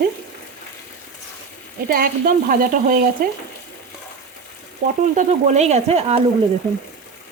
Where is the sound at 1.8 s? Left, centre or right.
Right.